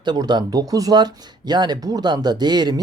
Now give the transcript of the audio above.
De buradan 9 var. Yani buradan da değerimiz